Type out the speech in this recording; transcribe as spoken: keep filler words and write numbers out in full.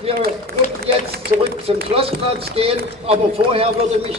Wir würden jetzt zurück zum Schlossplatz gehen, aber vorher würde mich